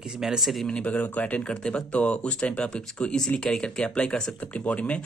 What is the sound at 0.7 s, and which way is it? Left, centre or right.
Speech, left.